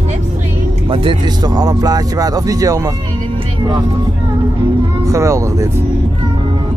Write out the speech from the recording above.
Maar dit is toch al een plaatje waard, of niet, Jelmer? Prachtig. Geweldig dit.